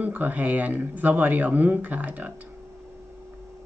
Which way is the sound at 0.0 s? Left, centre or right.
Right.